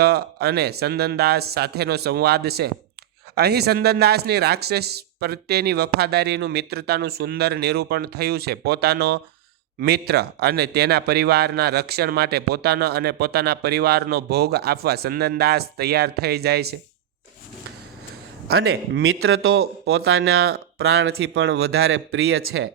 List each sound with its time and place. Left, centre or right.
0.0 s a man's voice: right
18.4 s speech: right